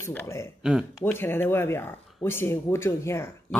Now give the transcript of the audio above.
做嘞。我天天在外边，我辛苦挣钱。